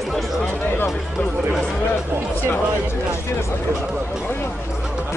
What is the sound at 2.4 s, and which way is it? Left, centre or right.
Speech, left.